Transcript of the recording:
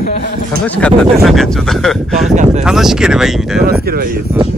楽しかったって、なんかちょっと楽しかったです。楽しければいいみたいな。楽しければいいです。